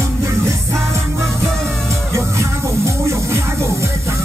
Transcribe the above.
내 사랑 먹고 욕하고 모욕하고.